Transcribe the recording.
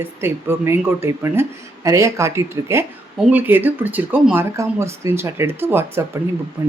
S type, mango டைப்புன்னு நிறையா காட்டிகிட்ருக்கேன். உங்களுக்கு எது பிடிச்சிருக்கோ மறக்காமல் ஒரு ஸ்க்ரீன்ஷாட் எடுத்து வாட்ஸ்அப் பண்ணி புக் பண்ணி.